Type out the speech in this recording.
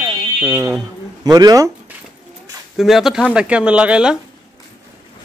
মরিয়ম, তুমি এত ঠান্ডা কেমনে লাগাইলা?